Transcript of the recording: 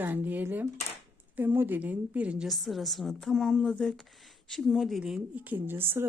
Düzenleyelim ve modelin birinci sırasını tamamladık. Şimdi modelin ikinci sırası.